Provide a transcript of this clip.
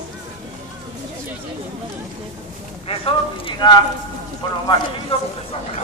で、その次がこのシードといいますか。